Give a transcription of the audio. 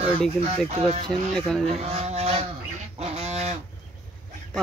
Already কিন্তু দেখতে পাচ্ছেন এখানে।